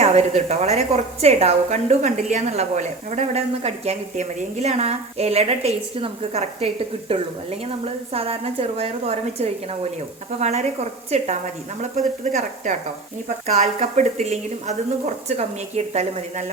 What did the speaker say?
ആവരുത് കേട്ടോ, വളരെ കുറച്ചേ ഇടാവൂ, കണ്ടു കണ്ടില്ല എന്നുള്ള പോലെ. അവിടെ അവിടെ ഒന്ന് കടിക്കാൻ കിട്ടിയാൽ മതി, എങ്കിലാണ് ആ ഇലയുടെ ടേസ്റ്റ് നമുക്ക് കറക്റ്റായിട്ട് കിട്ടുള്ളൂ. അല്ലെങ്കിൽ നമ്മൾ സാധാരണ ചെറുപയർ തോരൻ വെച്ച് കഴിക്കണ പോലെയാവും. അപ്പോൾ വളരെ കുറച്ച് ഇട്ടാൽ മതി. നമ്മളിപ്പോൾ ഇട്ടത് കറക്റ്റാട്ടോ. ഇനിയിപ്പോൾ കാൽ കപ്പ് എടുത്തില്ലെങ്കിലും അതൊന്ന് കുറച്ച് കമ്മിയാക്കി എടുത്താലും മതി. നല്ല